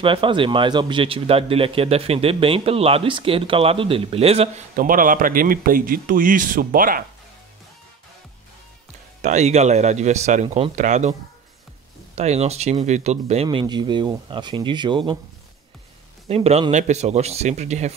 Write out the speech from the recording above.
Vai fazer, mas a objetividade dele aqui é defender bem pelo lado esquerdo, que é o lado dele, beleza? Então bora lá pra gameplay. Dito isso, bora! Tá aí, galera, adversário encontrado. Tá aí, nosso time veio todo bem, o Mendy veio a fim de jogo. Lembrando, né, pessoal, gosto sempre de reforçar.